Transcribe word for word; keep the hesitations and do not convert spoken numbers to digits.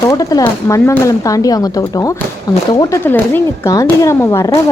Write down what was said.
தோட்டத்தில் மண்மங்கலம் தாண்டி அவங்க தோட்டம். அங்கே தோட்டத்துலேருந்து இங்கே காந்தி கிராமம் வர்ற.